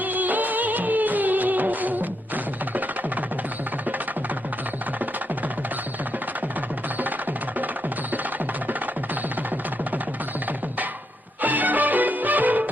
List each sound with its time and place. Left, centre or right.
0.0 s music of bollywood: right
11.4 s music: right